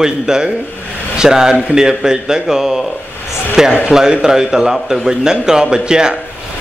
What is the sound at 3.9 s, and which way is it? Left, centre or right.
Speech, centre.